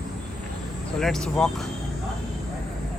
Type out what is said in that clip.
So let's walk.